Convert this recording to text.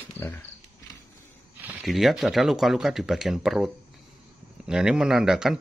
Nah, dilihat ada luka-luka di bagian perut. Nah, ini menandakan